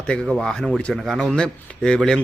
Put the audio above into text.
ഭാഗത്തേക്കൊക്കെ വാഹനം ഓടിച്ചു വരണം. കാരണം ഒന്ന് വെളിയം.